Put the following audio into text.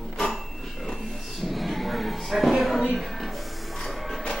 Just gonna open this. I can't believe.